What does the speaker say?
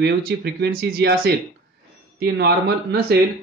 वेव्हची frequency जी असेल ती normal नसेल.